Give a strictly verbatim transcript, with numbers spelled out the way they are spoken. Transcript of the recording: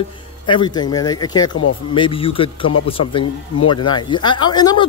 Everything, man. It, it can't come off. Maybe you could come up with something more than I. I, I and I'm